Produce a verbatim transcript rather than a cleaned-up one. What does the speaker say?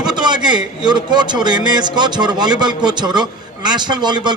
ಅದ್ಭುತವಾಗಿ ಇವರು ಕೋಚ್ ಅವರು, N S coach ಅವರು, ವಾಲಿಬಾಲ್ ಕೋಚ್ ಅವರು, ನ್ಯಾಷನಲ್ ವಾಲಿಬಾಲ್.